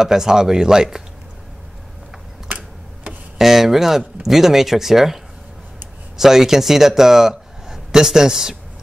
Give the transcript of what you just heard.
Up as however you like. And we're going to view the matrix here. So you can see that the distance